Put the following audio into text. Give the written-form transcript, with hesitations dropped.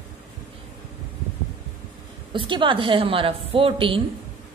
उसके बाद है हमारा 14।